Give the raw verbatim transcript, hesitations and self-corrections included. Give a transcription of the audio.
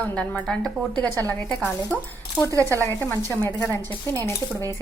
ఉందన్నమాట. అంటే పూర్తిగా చల్లగైతే కాలేదు. పూర్తిగా చల్లగైతే మంచిగా మెదగదని చెప్పి నేనైతే ఇప్పుడు వేసి.